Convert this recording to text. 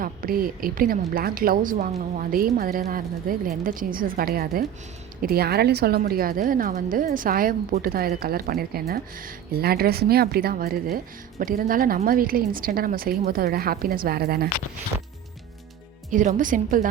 அப்படி எப்படி நம்ம பிளாக் க்ளவுஸ் வாங்கினோம் அதே மாதிரி தான் இருந்தது. இதில் எந்த சேஞ்சஸ் கிடையாது. இது யாராலையும் சொல்ல முடியாது நான் வந்து சாயம் போட்டு தான் இதை கலர் பண்ணியிருக்கேன்னு. எல்லா ட்ரெஸ்ஸுமே அப்படி தான் வருது. பட் இருந்தாலும் நம்ம வீட்டில் இன்ஸ்டண்ட்டாக நம்ம செய்யும்போது அதோட ஹாப்பினஸ் வேறு தானே. இது ரொம்ப சிம்பிள் தான்.